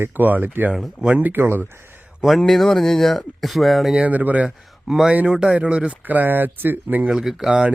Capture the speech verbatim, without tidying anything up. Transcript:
ക്വാളിറ്റിയാണ് വണ്ടിക്കുള്ളത്. വണ്ടി എന്ന് പറഞ്ഞു കഴിഞ്ഞാൽ വേണമെങ്കിൽ എന്നിട്ട് പറയാം, മൈന്യൂട്ടായിട്ടുള്ള ഒരു സ്ക്രാച്ച് നിങ്ങൾക്ക് കാണി.